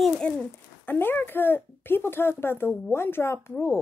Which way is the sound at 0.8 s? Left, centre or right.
Left.